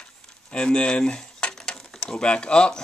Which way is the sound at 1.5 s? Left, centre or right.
Centre.